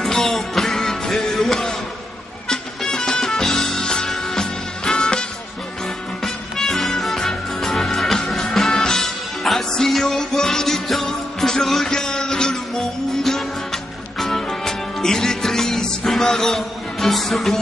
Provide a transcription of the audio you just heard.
Prends plus tes lois. Assis au bord du temps, je regarde le monde. Il est triste ou marrant, second.